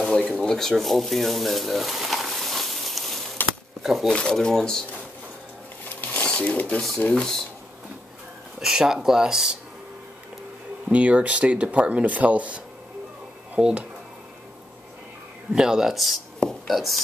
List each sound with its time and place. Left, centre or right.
0.0 s a sound: centre
0.4 s speech: centre
3.4 s a sound: left
3.8 s speech: centre
4.1 s speech: centre
5.9 s a sound: left
7.2 s speech: centre
8.5 s speech: centre
10.9 s speech: right
15.5 s speech: centre